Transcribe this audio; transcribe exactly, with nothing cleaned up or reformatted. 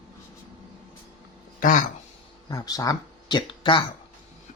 เก้านะครับสามเจ็ดเก้า